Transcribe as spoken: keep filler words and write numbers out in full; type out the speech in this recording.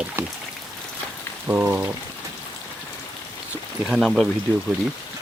আর কি। তো এখানে আমরা ভিডিও করি।